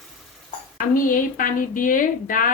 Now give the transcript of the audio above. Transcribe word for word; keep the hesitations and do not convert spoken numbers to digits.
আমি এই পানি দিয়ে ডাল।